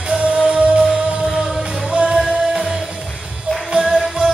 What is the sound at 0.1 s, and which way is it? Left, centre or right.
Music, right.